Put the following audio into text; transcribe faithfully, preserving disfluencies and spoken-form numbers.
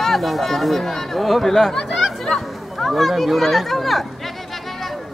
ओ भिला। गोलमा बिउडा है।